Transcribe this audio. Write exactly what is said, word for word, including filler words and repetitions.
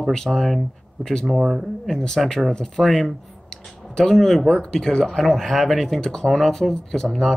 Sign, which is more in the center of the frame. It doesn't really work because I don't have anything to clone off of because I'm not